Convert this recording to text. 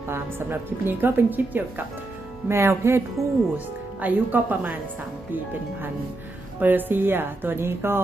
ฟาร์มสำหรับคลิปนี้ก็เป็นคลิปเกี่ยวกับแมวเพศผู้อายุก็ประมาณ 3 ปีเป็นพันธุ์เปอร์เซีย ตัวนี้ก็